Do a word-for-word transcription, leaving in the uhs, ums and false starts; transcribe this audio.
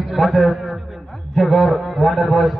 Versus Jagor Wonder Boys.